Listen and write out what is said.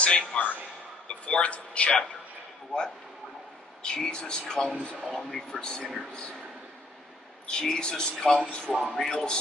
St. Mark, the fourth chapter. You know what? Jesus comes only for sinners. Jesus comes for real.